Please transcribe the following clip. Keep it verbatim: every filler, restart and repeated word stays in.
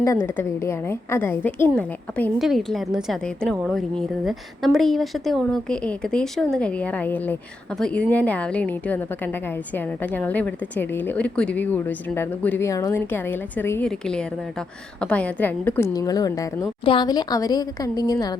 അന്നെടുത്ത video ആണേ, അതായത് ഇന്നലെ. അപ്പോൾ എന്റെ വീട്ടിലായിരുന്നു ചതയത്തിന് ഓണം ഒരുങ്ങിയിരുന്നത്. നമ്മുടെ ഈ വർഷത്തെ ഓണമൊക്കെ ഏകദേശം ഒന്ന് കഴിയാറായി അല്ലേ. അപ്പോൾ ഇത് ഞാൻ രാവിലെ എണീറ്റ് വന്നപ്പോൾ കണ്ട കാഴ്ചയാണ് കേട്ടോ. ഞങ്ങളുടെ ഇവിടുത്തെ ചെടിയിൽ ഒരു കുരുവി കൂട് വെച്ചിട്ടുണ്ടായിരുന്നു. കുരുവിയാണോ എന്ന് എനിക്കറിയില്ല, ചെറിയൊരു കിളിയായിരുന്നു കേട്ടോ. അപ്പോൾ അതിനകത്ത് രണ്ട് കുഞ്ഞുങ്ങളും ഉണ്ടായിരുന്നു. രാവിലെ അവരെയൊക്കെ കണ്ടിങ്ങനെ നടന്നു.